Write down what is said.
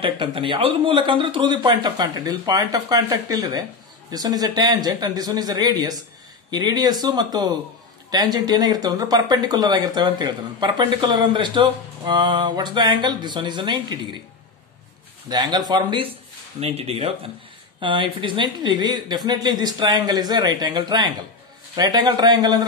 Contact ಅಂತಾನೆ. ಯಾವ್ದ್ರ ಮೂಲಕ ಅಂದ್ರೆ through the point of contact. ಇಲ್ಲಿ point of contact ಇಲ್ಲಿದೆ. This one is a tangent and this one is a radius. ಈ ರೇಡಿಯಸ್ ಮತ್ತು ಟ್ಯಾಂಜೆಂಟ್ ಏನಾಗಿರ್ತವೆ ಅಂದ್ರೆ ಪರ್ಪೆಂಡಿಕ್ಯುಲರ್ ಆಗಿರ್ತವೆ ಅಂತ ಹೇಳ್ತಾರೆ. ಪರ್ಪೆಂಡಿಕ್ಯುಲರ್ ಅಂದ್ರೆ ಎಷ್ಟು? What's the angle? This one is 90 degree. The angle formed is 90 degree, ಹೌದಾನೆ? If it is 90 degree, definitely this triangle is a right angle triangle. Right angle triangle ಅಂದ್ರೆ.